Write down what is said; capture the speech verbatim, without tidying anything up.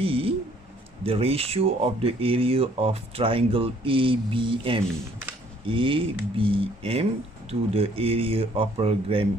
B, the ratio of the area of triangle A B M, A B M to the area of parallelogram.